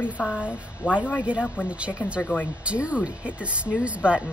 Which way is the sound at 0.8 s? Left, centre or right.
Centre.